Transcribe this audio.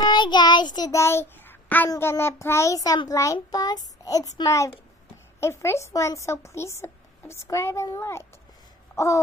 Hi guys, today I'm gonna play some blind box. It's my first one, so please subscribe and like. Oh.